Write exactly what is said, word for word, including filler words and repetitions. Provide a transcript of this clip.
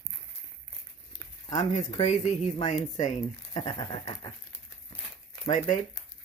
I'm his crazy, he's my insane. Right, babe?